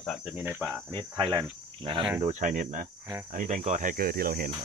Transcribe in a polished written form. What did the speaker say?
สัตว์จะมีในป่า อันนี้ไทยแลนด์นะครับ Indo-Chinese นะ อันนี้ Bengal tiger ที่เราเห็น